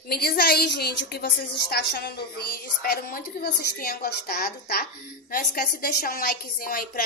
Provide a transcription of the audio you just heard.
Me diz aí, gente, o que vocês estão achando do vídeo. Espero muito que vocês tenham gostado, tá? Não esquece de deixar um likezinho aí pra